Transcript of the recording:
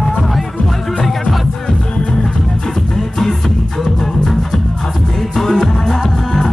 ভাই রুমাল জুড়েই কেন আছে?